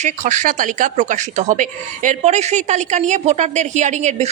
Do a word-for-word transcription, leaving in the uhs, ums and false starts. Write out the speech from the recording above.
খসড়া তালিকা প্রকাশিত হবে। এরপরে সেই তালিকা নিয়ে ভোটারদের হিয়ারিং এর।